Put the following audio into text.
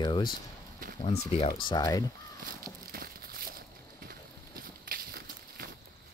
One's to the outside.